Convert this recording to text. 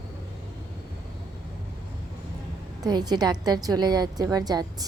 তো এই যে ডাক্তার চলে যাচ্ছে, এবার যাচ্ছে।